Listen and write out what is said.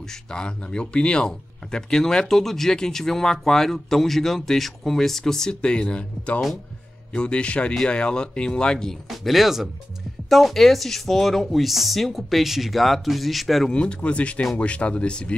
tá? Na minha opinião. Até porque não é todo dia que a gente vê um aquário tão gigantesco como esse que eu citei, né? Então, eu deixaria ela em um laguinho, beleza? Então, esses foram os 5 peixes gatos e espero muito que vocês tenham gostado desse vídeo.